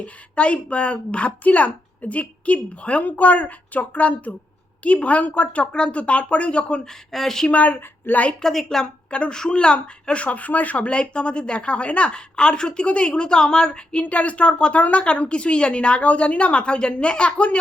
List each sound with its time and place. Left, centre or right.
0.0 s speech: left
7.1 s a woman's voice: centre
7.6 s a woman's voice: left
8.4 s a woman's voice: centre
9.0 s speech: left
10.2 s speech: left; by 14.0 s centre
14.0 s speech: left